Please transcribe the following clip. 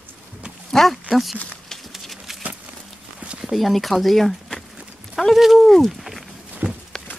Ah, attention. Failli en écraser un. Enlevez-vous!